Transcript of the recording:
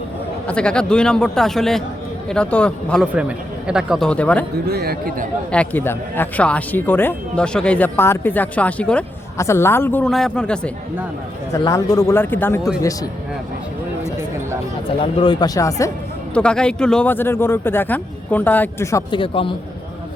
আচ্ছা কাকা, 2 নম্বরটা আসলে এটা তো ভালো ফ্রেমের, এটা কত হতে পারে? দুটোই একই দাম। একই দাম, 180 করে। দর্শক, এই যে পার পিস 180 করে। আচ্ছা, লাল গরু নাই আপনার কাছে? না না। আচ্ছা, লাল গরুগুলার কি দাম একটু বেশি? হ্যাঁ, বেশি। ওই দেখেন লাল। আচ্ছা, লাল গরু ওই পাশে আছে। তো কাকা, একটু লো বাজারের গরু একটু দেখান, কোনটা একটু সব থেকে কম?